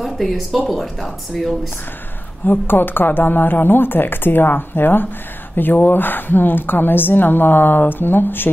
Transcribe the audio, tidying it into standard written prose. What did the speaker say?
Partijas popularitātes vilnis? Kaut kādā mērā noteikti jā, ja? Jo, kā mēs zinām, nu, šī